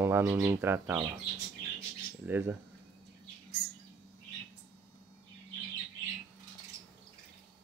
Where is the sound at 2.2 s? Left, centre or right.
Centre.